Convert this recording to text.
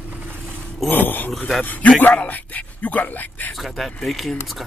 Oh, look at that. You gotta like that. You gotta like that. It's got that bacon. It's got